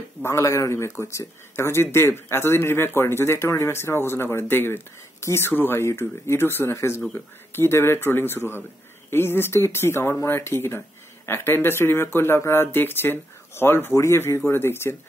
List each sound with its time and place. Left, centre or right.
0.2 s speech: left